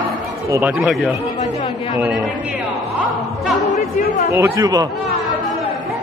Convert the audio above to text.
마지막이야. 마지막이야. 어. 자, 우리 지우봐. 지우봐.